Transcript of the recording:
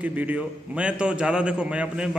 की वीडियो मैं तो ज़्यादा देखो, मैं अपने।